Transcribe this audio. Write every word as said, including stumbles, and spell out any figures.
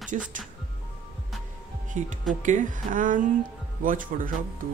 Just hit OK and watch Photoshop to.